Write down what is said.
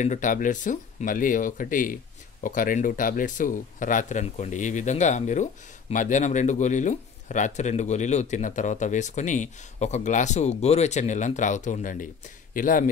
2 tablets, మళ్ళీ ఒక 2 tablets రాత్రి అనుకోండి. ఈ విధంగా మీరు మధ్యాహ్నం 2 గోళీలు, రాత్రి 2 గోళీలు తిన్న తర్వాత వేసుకొని ఒక గ్లాసు గోరువెచ్చని నీళ్ళని త్రాగుతూ ఉండండి. ఇలా.